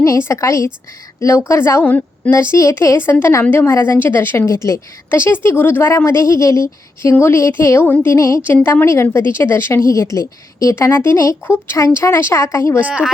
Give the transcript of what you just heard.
सकाळीच लवकर जाऊन नरसी येथे संत नामदेव महाराजांचे दर्शन घेतले. तसेच ती गुरुद्वारामध्येही गेली. हिंगोली येथे येऊन तिने चिंतामणी गणपतीचे दर्शनही घेतले. येताना तिने खूप छान छान अशा काही वस्तू.